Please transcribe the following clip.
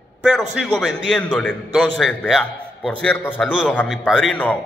Pero sigo vendiéndole. Entonces, vea, por cierto, saludos a mi padrino.